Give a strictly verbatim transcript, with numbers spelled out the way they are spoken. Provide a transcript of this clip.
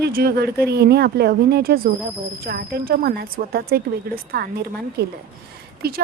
जुई गडकरी हिने आपल्या अभिनयाच्या जोरावर चाहत्यांच्या मनात स्वतःचं एक वेगळं स्थान निर्माण केलं. तिच्या.